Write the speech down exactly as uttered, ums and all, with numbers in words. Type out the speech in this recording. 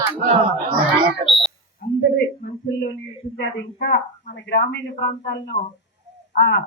అందరి మనసుల్లోనే ఉంటుంది. అది ఇంకా మన గ్రామీణ ప్రాంతాల్లో ఆ.